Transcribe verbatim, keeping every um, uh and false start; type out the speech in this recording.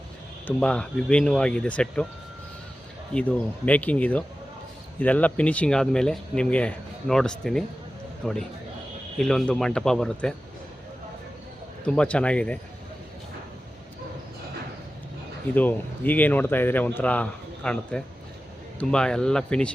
ತುಂಬ ವಿಭಿನ್ನವಾಗಿದೆ ಸೆಟ್ಟು. ಇದು ಮೇಕಿಂಗ್ ಇದು. ಇದೆಲ್ಲ ಫಿನಿಶಿಂಗ್ ಆದಮೇಲೆ ನಿಮಗೆ ನೋಡಿಸ್ತೀನಿ ನೋಡಿ. ಇಲ್ಲೊಂದು ಮಂಟಪ ಬರುತ್ತೆ, ತುಂಬ ಚೆನ್ನಾಗಿದೆ ಇದು. ಹೀಗೆ ನೋಡ್ತಾ ಇದ್ದರೆ ಒಂಥರ ಕಾಣುತ್ತೆ. ತುಂಬ ಎಲ್ಲ ಫಿನಿಶಿಂಗ್.